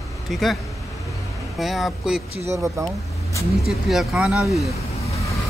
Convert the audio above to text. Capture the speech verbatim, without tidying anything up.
ठीक है। मैं आपको एक चीज़ और बताऊं, नीचे तहखाना भी है।